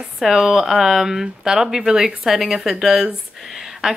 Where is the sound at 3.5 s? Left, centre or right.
Centre.